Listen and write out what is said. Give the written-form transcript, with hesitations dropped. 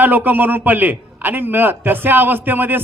लोक मरून पडले आणि तशा अवस्थेमध्ये.